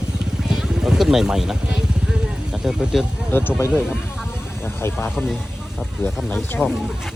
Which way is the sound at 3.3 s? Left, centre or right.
Centre.